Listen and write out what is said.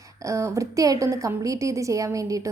വൃത്തിയായിട്ടൊന്ന് complete ചെയ്ത് ചെയ്യാൻ വേണ്ടിയിട്ട്.